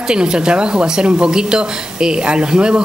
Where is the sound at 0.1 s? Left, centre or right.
Centre.